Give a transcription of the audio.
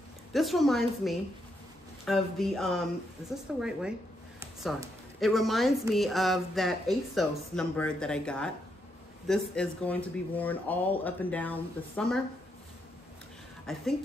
This reminds me of the, is this the right way? Sorry. It reminds me of that ASOS number that I got. This is going to be worn all up and down the summer. I think